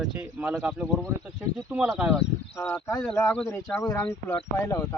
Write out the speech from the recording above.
मालक आपल्या बरोबर आहे. तर शेठजी, तुम्हाला काय वाटलं? काय झालं, अगोदर याच्या अगोदर आम्ही प्लॉट पाहिला होता.